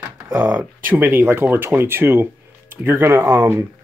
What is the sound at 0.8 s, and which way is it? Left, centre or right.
Speech, right.